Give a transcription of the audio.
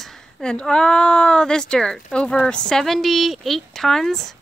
And all this dirt, over 78 tons.